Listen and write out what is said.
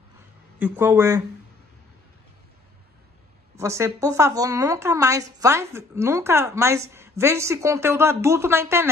E qual é? Você, por favor, nunca mais veja esse conteúdo adulto na internet.